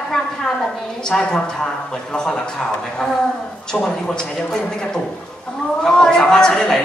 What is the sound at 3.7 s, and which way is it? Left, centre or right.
Speech, centre.